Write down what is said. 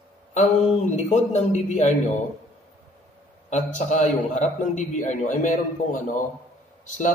Ang likod ng DVR nyo at saka yung harap ng DVR nyo ay meron pong slot.